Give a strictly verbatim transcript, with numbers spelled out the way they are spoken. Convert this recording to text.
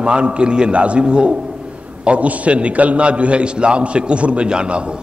ईमान के लिए लाजिम हो और उससे निकलना जो है इस्लाम से कुफ्र में जाना हो।